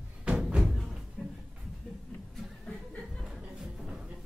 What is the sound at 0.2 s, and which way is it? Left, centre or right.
Music, centre.